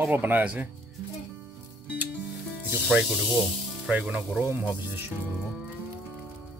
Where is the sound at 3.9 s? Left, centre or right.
Centre.